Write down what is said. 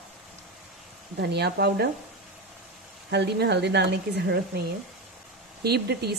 धनिया पाउडर, हल्दी में हल्दी डालने की ज़रूरत नहीं है, हीप्ड टी।